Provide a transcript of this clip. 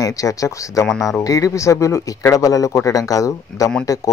చర్చకు సిద్ధమన్నారు. టీడీపీ సభ్యులు ఇక్కడ బల్లలు కొట్టడం కాదు, దమ్ముంటే.